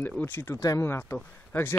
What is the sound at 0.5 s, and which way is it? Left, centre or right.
Speech, left.